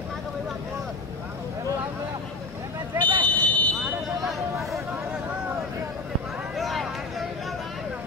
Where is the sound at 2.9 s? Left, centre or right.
Right.